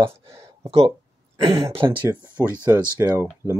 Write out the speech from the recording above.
I've got plenty of 43rd scale Le